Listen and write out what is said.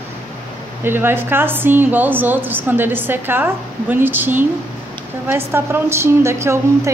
Ele vai ficar assim, igual os outros, quando ele secar, bonitinho. Já vai estar prontinho daqui a algum tempo.